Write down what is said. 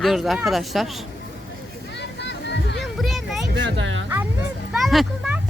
Gidiyoruz arkadaşlar. Bugün buraya ne? Anne, ben okuldan.